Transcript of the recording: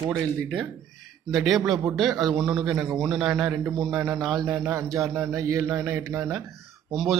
கோடை எழுதிட்டு இந்த டேபிளை போட்டு அது ஒன்று ஒன்றுக்கு என்ன, 1னா என்ன, 2 3னா என்ன, 4னா என்ன, 5 6னா என்ன, 7னா என்ன, 8னா என்ன, 9.